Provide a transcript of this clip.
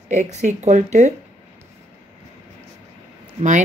X equal to minus.